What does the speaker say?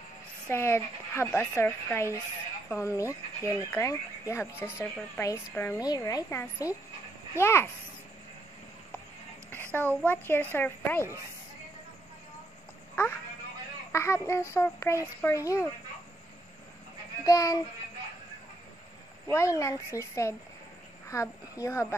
Said, have a surprise for me, unicorn. You have the surprise for me, right, Nancy? Yes. So, what's your surprise? Ah, I have no surprise for you. Then, why Nancy said, you have a